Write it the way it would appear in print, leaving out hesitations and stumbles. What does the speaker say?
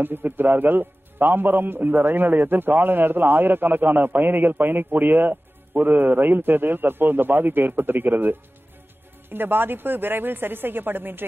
சந்தித்திருக்கிறார்கள். தாம்பரம் இந்த ரயில் நிலையத்தில் காலை நேரத்தில் ஆயிரக்கணக்கான பயணிகள் பயணிக்கக்கூடிய ஒரு ரயில் சேவையில் தற்போது இந்த பாதிப்பு ஏற்பட்டிருக்கிறது. இந்த பாதிப்பு விரைவில் சரி செய்யப்படும் என்று.